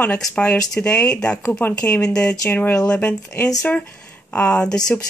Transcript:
Expires today. That coupon came in the January 11th insert. The soups.